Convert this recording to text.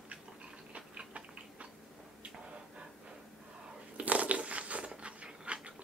(no speech)